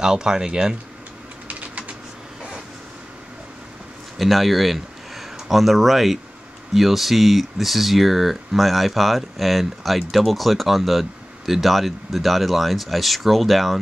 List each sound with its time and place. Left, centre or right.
0.0 s speech: centre
1.6 s typing: right
4.2 s speech: centre